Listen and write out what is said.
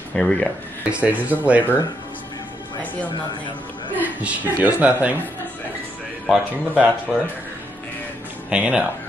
Here we go. Stages of labor. I feel nothing. She feels nothing. Watching The Bachelor. Hanging out.